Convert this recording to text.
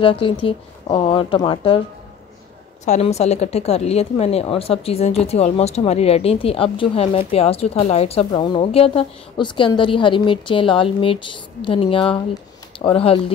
रख ली थी और टमाटर, सारे मसाले इकट्ठे कर लिए थे मैंने और सब चीज़ें जो थी ऑलमोस्ट हमारी रेडी थी। अब जो है मैं प्याज जो था लाइट सा ब्राउन हो गया था, उसके अंदर ही हरी मिर्चें, लाल मिर्च, धनिया और हल्दी।